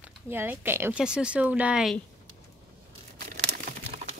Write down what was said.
Giờ lấy kẹo cho Su Su đây.